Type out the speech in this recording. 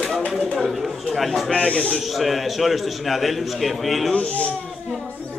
Καλησπέρα και σε όλους τους συναδέλφους και φίλους.